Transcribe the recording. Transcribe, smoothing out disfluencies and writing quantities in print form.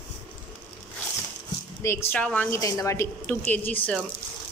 இது எக்ஸ்ட்ரா வாங்கிட்டேன் இந்த வாட்டி 2 kgs.